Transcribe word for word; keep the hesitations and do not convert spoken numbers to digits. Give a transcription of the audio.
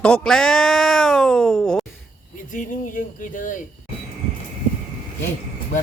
ตกแล้ว วิธีนี้ยังคือเลย เฮ้ย